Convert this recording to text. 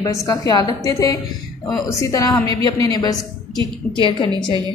Neighbours का ख्याल रखते थे, उसी तरह हमें भी अपने नेबर्स की केयर करनी चाहिए।